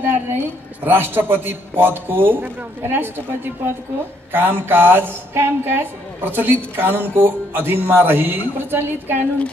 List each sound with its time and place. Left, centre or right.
0.0 s speech: right